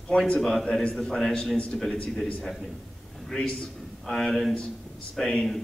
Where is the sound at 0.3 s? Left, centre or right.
Centre.